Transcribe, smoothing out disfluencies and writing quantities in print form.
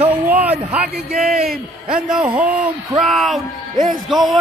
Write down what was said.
1 hockey game, and the home crowd is going.